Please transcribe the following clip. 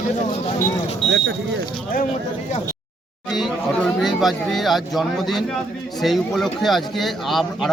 অটল বিহারী বাজপেয়ীর আজ জন্মদিন, সেই উপলক্ষে আজকে।